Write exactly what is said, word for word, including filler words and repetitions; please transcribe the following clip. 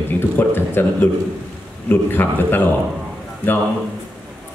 จริงๆทุกคนจะจะหลุด หลุดขำกันตลอด น้อง